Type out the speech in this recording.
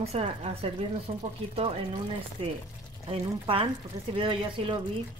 Vamos a servirnos un poquito en un pan, porque este video yo así lo vi.